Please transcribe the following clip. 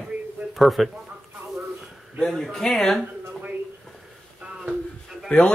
Perfect. Then you can. The only